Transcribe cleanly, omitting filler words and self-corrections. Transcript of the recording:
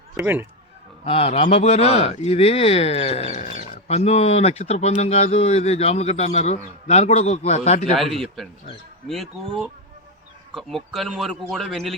చెప్పండి. రాంబాబు గారు, ఇది పందెం నక్షత్ర పందెం కాదు, ఇది జాముల గడ్డ అన్నారు. దాన్ని కూడా ఒక క్లారిటీ క్లారిటీ చెప్తాను మీకు. ముక్కను వరకు కూడా వెన్నెల.